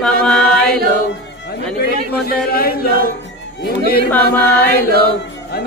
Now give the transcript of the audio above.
मामा आयलो आनी पेटी पोंदा लिपलो, उंदीर मामा आयलो.